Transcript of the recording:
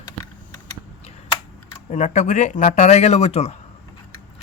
এই নাটটা করে নাটটা হারাই গেলে করতো না।